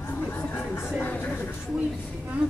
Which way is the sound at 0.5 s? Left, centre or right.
Left.